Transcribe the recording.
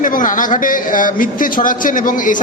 এবং রানাঘাটে মিথ্যে ছড়াচ্ছেন এবং।